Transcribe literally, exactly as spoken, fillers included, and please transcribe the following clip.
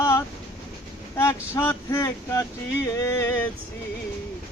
একসাথে কাটিয়েছি।